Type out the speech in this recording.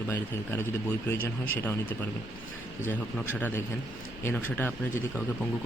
বাইরে থেকে কারো যদি বই প্রয়োজন হয় সেটাও নিতে পারবে। তো যাই হোক, নকশাটা দেখেন। এই নকশাটা আপনি যদি কাউকে পঙ্গু